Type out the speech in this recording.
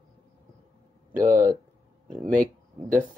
make the